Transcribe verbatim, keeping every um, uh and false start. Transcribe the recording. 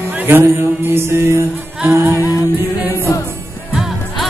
You gotta help me say I am beautiful.